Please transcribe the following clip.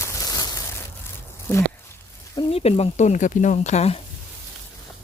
พู้นน่ะ มันมีเป็นบางต้นค่ะพี่น้องค่ะ